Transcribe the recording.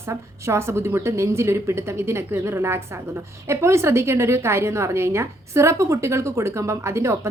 ശ്വാസ ബുദ്ധിമുട്ട്, നെഞ്ചിലൊരു പിടുത്തം, ഇതിനൊക്കെ ഒന്ന് റിലാക്സ് ആകുന്നു. എപ്പോഴും ശ്രദ്ധിക്കേണ്ട ഒരു കാര്യം എന്ന് പറഞ്ഞു കഴിഞ്ഞാൽ, സിറപ്പ് കുട്ടികൾക്ക് കൊടുക്കുമ്പം അതിൻ്റെ ഒപ്പം